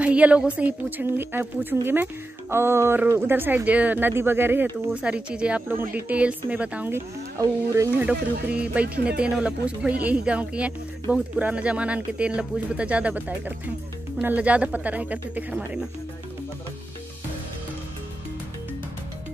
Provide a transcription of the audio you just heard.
भैया लोगों से ही पूछूंगी मैं। और उधर साइड नदी वगैरह है तो वो सारी चीज़ें आप लोगों को डिटेल्स में बताऊंगी। और यहाँ डोकरी उकरी बैठी ने तेन वाला पूछ भाई, यही गांव की है, बहुत पुराना जमाना के तेन ला पूछ बता ज़्यादा बताए करते हैं, उन्हें ज़्यादा पता रहे करते थे हमारे में।